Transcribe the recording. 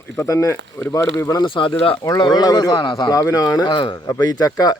ഇപ്പം തന്നെ ഒരുപാട് വിപണന സാധ്യത ഉള്ള ഒരു സാധനമാണ്. പ്ലാവിനമാണ്. അതെ. അപ്പോൾ ഈ ചക്ക